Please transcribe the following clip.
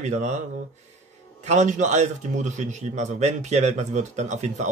Wieder, ne? Also, kann man nicht nur alles auf die Motorschäden schieben. Also wenn Pierre Weltmeister wird, dann auf jeden Fall auch.